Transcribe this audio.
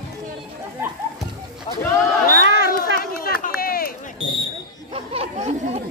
Ya, rusak, rusak.